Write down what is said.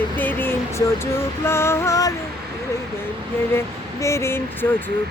Verin çocuklar, el ele verin çocuk.